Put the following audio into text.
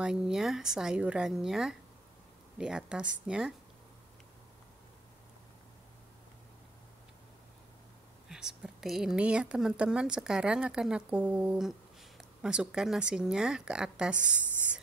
Semuanya sayurannya di atasnya. Nah, seperti ini ya teman-teman. Sekarang akan aku masukkan nasinya ke atas.